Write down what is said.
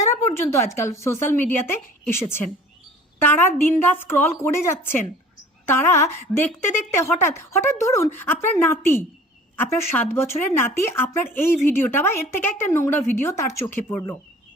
পর্যন্ত আজকাল সোশ্যাল মিডিয়াতে এসেছেন। তারা দিনরাত স্ক্রল করে যাচ্ছেন। তারা দেখতে দেখতে হঠাৎ হঠাৎ ধরুন আপনার নাতি, আপনার 7 বছরের নাতি আপনার এই ভিডিওটা বা এর থেকে একটা নোংরা ভিডিও তার চোখে পড়লো।